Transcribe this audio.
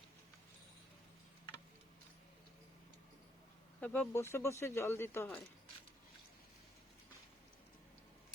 তারপর বসে বসে জল দিতে হয়।